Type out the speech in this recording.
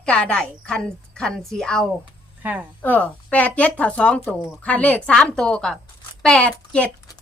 ก็ได้คันสิเอา ค่ะ เออ87ถ้าสองตัวคันเลขสามตัวก็87